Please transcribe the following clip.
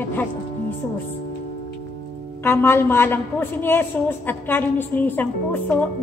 Heart of Jesus. Kamalmalang pusu ni Jesus at kalinis-linisang puso.